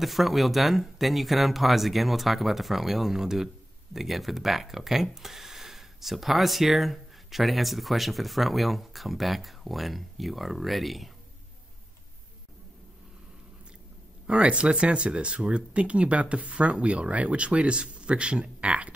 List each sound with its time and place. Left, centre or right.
0.0 s speech: centre
14.2 s speech: right